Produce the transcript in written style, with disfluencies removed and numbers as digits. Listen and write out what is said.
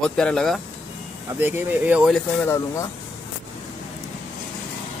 बहुत प्यारा लगा। अब देखिए मैं ये ऑयल इसमें मैं डालूंगा।